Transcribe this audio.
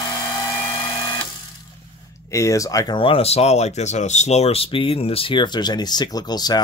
Is I can run a saw like this at a slower speed and just hear if there's any cyclical sound.